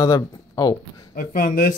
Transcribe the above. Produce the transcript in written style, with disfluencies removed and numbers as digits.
Another, oh. I found this.